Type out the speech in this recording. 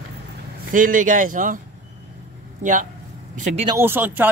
Sili, guys, oh. Nya, bisag di na uso ang.